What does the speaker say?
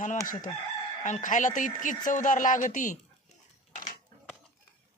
छान वास येतो आणि खायला तर इतकी चवदार लागती.